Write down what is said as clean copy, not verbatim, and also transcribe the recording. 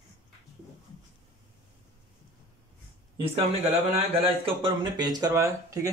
इसका हमने गला बनाया, गला इसके ऊपर हमने पेच करवाया, ठीक है।